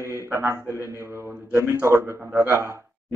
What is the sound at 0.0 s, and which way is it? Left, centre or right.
A man's voice, right.